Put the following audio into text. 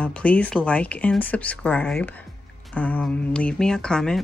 Please like and subscribe. Leave me a comment.